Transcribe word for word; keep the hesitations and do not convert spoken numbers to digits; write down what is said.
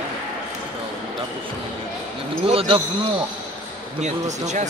Сказал, ну да, почему нет? Но это было давно. Это было Нет, ты сейчас.